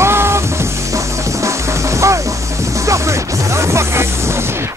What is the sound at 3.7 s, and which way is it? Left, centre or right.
Music, right.